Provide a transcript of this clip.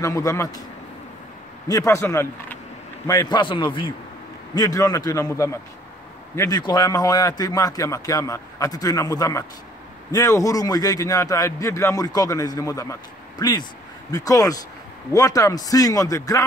Na mũthamaki. Niĩ personally, my personal view, niĩ ndĩrona twĩna mũthamaki. Niĩ ndikũhoya mahoya atĩ ma kĩama kĩama atĩ twĩna mũthamaki. Niĩ Uhuru Muigai Kenyatta, niĩ ndiramũ recognize nĩ mũthamaki, please, because what I'm seeing on the ground.